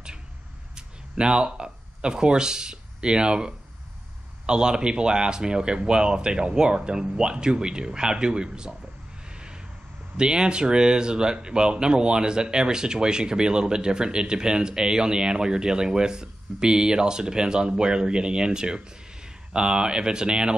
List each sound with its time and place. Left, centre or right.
0.7 s speech: right
10.1 s speech: right